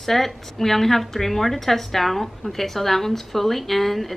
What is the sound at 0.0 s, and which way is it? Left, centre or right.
A woman's voice, centre.